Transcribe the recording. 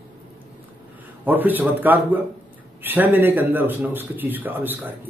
और फिर चमत्कार हुआ, 6 महीने के अंदर उसने उसकी चीज का आविष्कार किया।